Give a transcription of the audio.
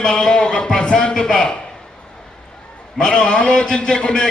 మనలో ఒక ప్రశాంతత, మనం ఆలోచించుకునే.